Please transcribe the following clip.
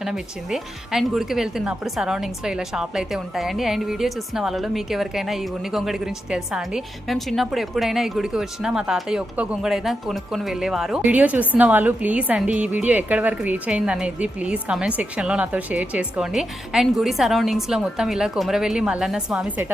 ఇచ్చింది. అండ్ గుడికి వెళ్తున్నప్పుడు సరౌండింగ్స్లో ఇలా షాపులు అయితే ఉంటాయండి. అండ్ వీడియో చూస్తున్న వాళ్ళలో మీకు ఎవరికైనా ఈ ఉన్ని గొంగడి గురించి తెలుసా అండి? మేము చిన్నప్పుడు ఎప్పుడైనా ఈ గుడికి వచ్చినా మా తాతయ్య ఒక్క గొంగడైనా కొనుక్కొని వెళ్ళేవారు. వీడియో చూస్తున్న వాళ్ళు ప్లీజ్ అండి, ఈ వీడియో ఎక్కడి వరకు రీచ్ అయింది అనేది ప్లీజ్ కమెంట్ సెక్షన్లో నాతో షేర్ చేసుకోండి. అండ్ గుడి సరౌండింగ్స్లో మొత్తం ఇలా కొమరవెల్లి మల్లన్న స్వామి సెటప్.